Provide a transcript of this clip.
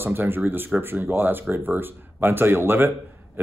Sometimes you read the scripture and you go, oh, that's a great verse. But until you live it,